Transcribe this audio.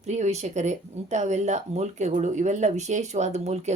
ಪ್ರಿಯ ವೀಕ್ಷಕರೇ, ಇಂಥವೆಲ್ಲ ಮೂಲಿಕೆಗಳು, ಇವೆಲ್ಲ ವಿಶೇಷವಾದ ಮೂಲಿಕೆ.